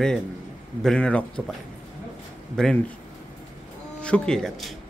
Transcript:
ব্রেনে রক্ত পায়নি, ব্রেন শুকিয়ে গেছে।